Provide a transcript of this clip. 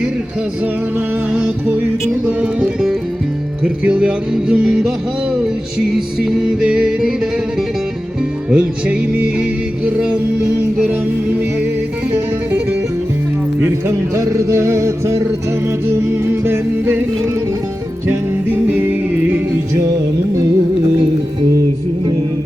Bir kazana koydular. 40 yıl yandım daha çiğsin dediler. Ölçeğimi gram gram yediler. Bir kantarda tartamadım ben beni, kendimi, canımı, özümü.